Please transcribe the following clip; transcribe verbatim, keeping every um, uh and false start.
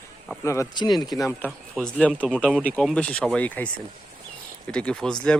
আপনারা চিনেন কি নামটা? ফজলি আম তো মোটামুটি কম বেশি সবাই খাইছেন। এটা কি ফজলি আম?